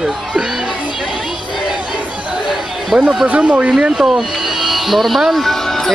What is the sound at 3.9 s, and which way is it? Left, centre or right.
Speech, centre.